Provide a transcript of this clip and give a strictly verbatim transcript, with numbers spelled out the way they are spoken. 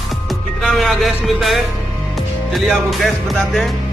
तो कितना में यहाँ गैस मिलता है, चलिए आपको गैस बताते हैं।